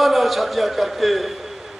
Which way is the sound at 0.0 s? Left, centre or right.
Centre.